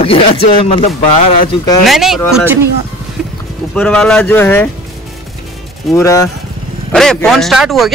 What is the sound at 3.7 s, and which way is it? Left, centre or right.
Speech, centre.